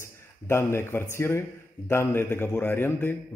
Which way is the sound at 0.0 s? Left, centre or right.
Left.